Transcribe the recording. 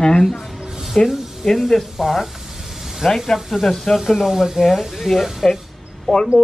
And in this park, right up to the circle over there, almost.